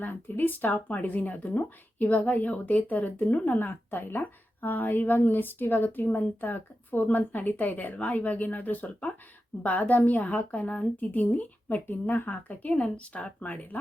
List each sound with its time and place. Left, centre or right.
0.0 s a woman's voice: left
3.4 s a woman's voice: left
12.8 s speech: left